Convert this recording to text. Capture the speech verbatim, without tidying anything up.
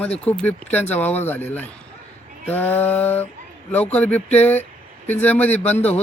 मध्ये खूप बिबट्यांचा वावर झालेला आहे, तर लवकर बिबटे पिंजऱ्यामध्ये बंद होत.